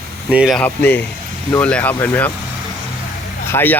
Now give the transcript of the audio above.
นี่แหละครับนี่นู่นเลยครับเห็นไหมครับ ขายยา